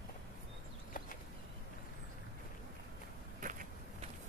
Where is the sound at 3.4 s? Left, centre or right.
Right.